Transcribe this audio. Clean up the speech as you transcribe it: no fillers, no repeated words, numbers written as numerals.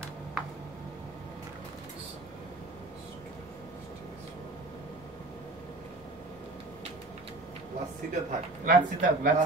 লাচ্ছিটা থাক। লাচ্ছি থাক।